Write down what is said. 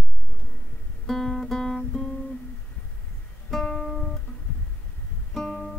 (no speech)